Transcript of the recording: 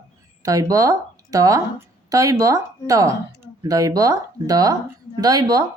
Toibo to, toibo to, doibo do, doibo.